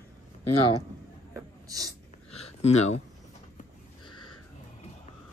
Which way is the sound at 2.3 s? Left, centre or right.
Left.